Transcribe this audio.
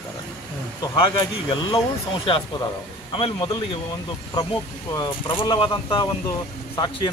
So ಹಾಗಾಗಿ ಇವೆಲ್ಲವೂ ಸಂಶಯಾಸ್ಪದ ಅದಾವೆ. ಆಮೇಲೆ ಮೊದಲಿಗೆ ಒಂದು ಪ್ರಬಲವಾದಂಥ ಒಂದು ಸಾಕ್ಷಿ.